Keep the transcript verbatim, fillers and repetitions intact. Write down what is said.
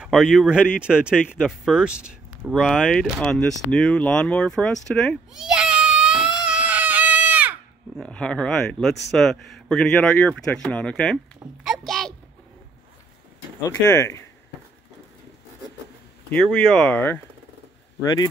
Are you ready to take the first ride on this new lawnmower for us today? Yeah! All right, let's, uh, we're gonna get our ear protection on, okay? Okay. Okay. Here we are, ready.